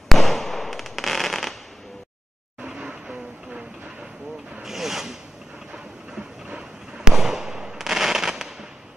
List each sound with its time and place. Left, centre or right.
0.1 s fireworks: centre
2.6 s vehicle: right
4.6 s rub: centre
5.7 s fireworks: centre